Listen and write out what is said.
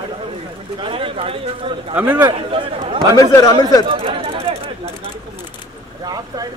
Aamir भाई, Aamir sir, Aamir sir.